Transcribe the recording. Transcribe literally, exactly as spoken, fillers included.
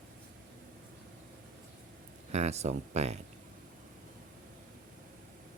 ห้าสองแปด